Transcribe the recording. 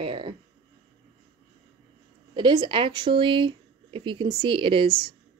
It is actually, if you can see, it is